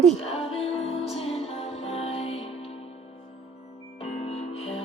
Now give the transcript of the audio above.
I've been losing my mind.